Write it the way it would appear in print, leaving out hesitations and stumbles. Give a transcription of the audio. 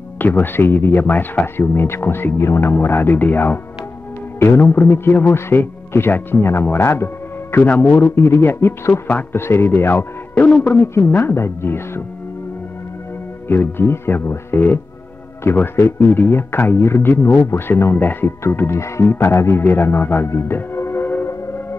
Que você iria mais facilmente conseguir um namorado ideal. Eu não prometi a você, que já tinha namorado, que o namoro iria ipso facto ser ideal. Eu não prometi nada disso. Eu disse a você que você iria cair de novo se não desse tudo de si para viver a nova vida.